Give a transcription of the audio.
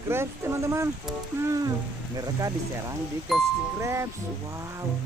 Krabs teman-teman. Mereka diserang di Krusty Krabs. Wow.